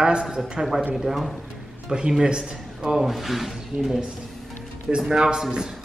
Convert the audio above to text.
Because I tried wiping it down, but he missed. Oh my jeez, he missed. His mouse is